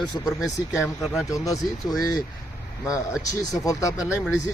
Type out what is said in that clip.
سپریمیسی قائم کرنا چاہندا سی۔ سو ایہہ اچھی سپھلتا پہلاں ہی ملی سی۔